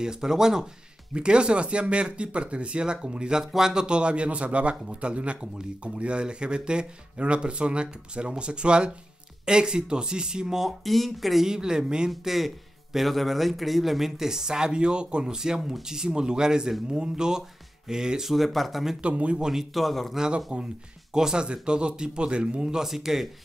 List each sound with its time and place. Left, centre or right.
0.0 s speech: right
1.1 s speech: right
3.3 s speech: centre
3.8 s speech: right
10.8 s speech: centre
11.4 s speech: right
12.3 s a man's voice: centre; by 15.3 s right
15.3 s speech: right
18.3 s speech: centre
19.0 s speech: right
19.5 s speech: centre
20.2 s speech: right
21.5 s speech: right
22.8 s a man's voice: centre